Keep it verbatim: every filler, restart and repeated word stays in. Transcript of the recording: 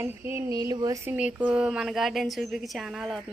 నీళ్ళు పోసి మీకు మన గార్డెన్ చూపికి చాలా అవుతుంది.